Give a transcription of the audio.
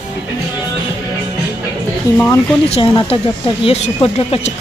ईमान को नहीं चैन आता जब तक ये सुपर ड्रग का चक्कर।